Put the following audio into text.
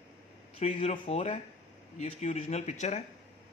304 है, ये इसकी ओरिजिनल पिक्चर है।